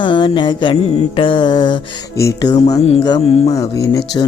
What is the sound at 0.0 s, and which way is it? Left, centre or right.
Mantra, left.